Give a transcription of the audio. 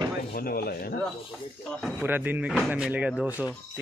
होने वाला है ना? पूरा दिन में कितना मिलेगा? 200।